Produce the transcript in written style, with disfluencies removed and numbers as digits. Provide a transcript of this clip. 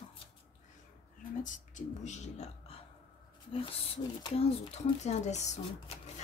Je vais mettre cette petite bougie là. Verseau du 15 au 31 décembre.